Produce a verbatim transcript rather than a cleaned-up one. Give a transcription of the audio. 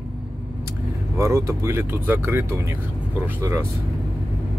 Ворота были тут закрыты у них в прошлый раз.